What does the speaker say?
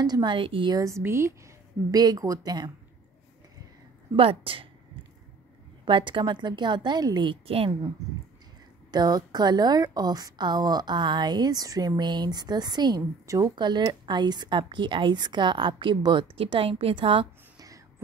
हमारे ईयर्स भी बिग होते हैं। बट का मतलब क्या होता है? लेकिन। The colour of our eyes remains the same. जो कलर आइज, आपकी आइज़ का आपके बर्थ के टाइम पे था।